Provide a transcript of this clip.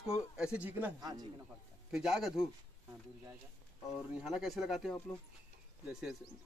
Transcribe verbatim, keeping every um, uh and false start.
को ऐसे झीकना है? हाँ, झीकना पड़ता है। फिर जाएगा धूप? हाँ, दूर जाएगा। और निहाना कैसे लगाते हो आप लोग? जैसे ऐसे।